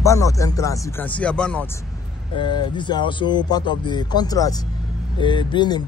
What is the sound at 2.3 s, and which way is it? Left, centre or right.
Speech, centre.